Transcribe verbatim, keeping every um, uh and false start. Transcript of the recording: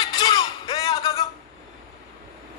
Ee agaga.